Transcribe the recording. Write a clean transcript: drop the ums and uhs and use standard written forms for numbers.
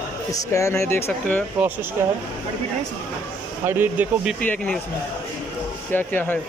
Scan है, देख सकते हो। प्रोसेस क्या है, हार्ट बीट देखो, बीपी है कि नहीं उसमें, क्या क्या है।